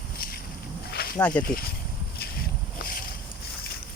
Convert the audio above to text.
น่าจะติด